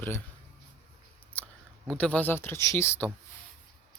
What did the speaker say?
Буде у вас завтра чисто.